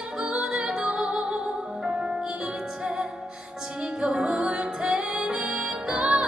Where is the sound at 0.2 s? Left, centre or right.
Centre.